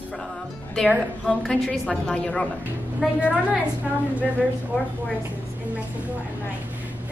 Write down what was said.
From their home countries like La Llorona. La Llorona is found in rivers or forests in Mexico at night.